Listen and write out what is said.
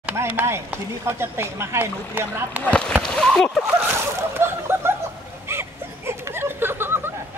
ไม่ทีนี้เขาจะเตะมาให้หนูเตรียมรับด้วย